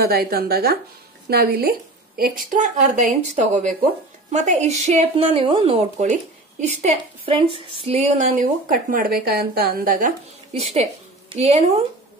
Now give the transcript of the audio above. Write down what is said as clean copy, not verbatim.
ಅದಾಯ್ತು ಅಂದಾಗ ನಾವಿಲ್ಲಿ ಎಕ್ಸ್ಟ್ರಾ ಅರ್ಧ ಇಂಚ್ ತಗೋಬೇಕು. ಮತ್ತೆ ಈ ಶೇಪ್ ನ ನೀವು ನೋಡ್ಕೊಳ್ಳಿ. ಇಷ್ಟೇ ಫ್ರೆಂಡ್ಸ್, ಸ್ಲೀವ್ ನ ನೀವು ಕಟ್ ಮಾಡ್ಬೇಕಂತ ಅಂದಾಗ ಇಷ್ಟೇ, ಏನು.